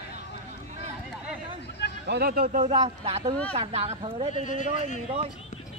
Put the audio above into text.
Thôi thôi từ từ ra, đá từ cả đá cả thở đấy, từ từ thôi, nghỉ thôi.